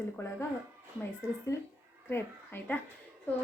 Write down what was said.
Silk ಒಳಗೆ Mysuru silk crepe, ಆಯಿತಾ? So.